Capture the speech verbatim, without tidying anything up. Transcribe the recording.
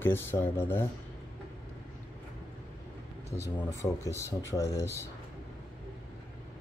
Sorry about that. Doesn't want to focus. I'll try this.